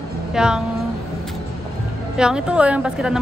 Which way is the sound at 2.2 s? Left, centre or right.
Centre.